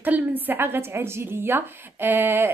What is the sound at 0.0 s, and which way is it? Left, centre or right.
A woman's voice, right.